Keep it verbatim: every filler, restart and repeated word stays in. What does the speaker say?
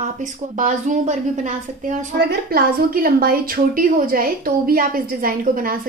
आप इसको बाजुओं पर भी बना सकते हैं और अगर प्लाजो की लंबाई छोटी हो जाए तो भी आप इस डिज़ाइन को बना सकते हैं।